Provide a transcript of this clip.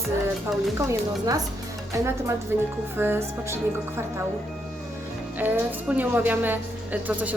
Z Paulinką, jedną z nas, na temat wyników z poprzedniego kwartału. Wspólnie omawiamy to, co się